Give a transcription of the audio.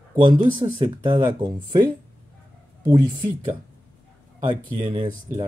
Cuando es aceptada con fe, purifica a quienes la